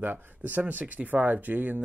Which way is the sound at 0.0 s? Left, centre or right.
Right.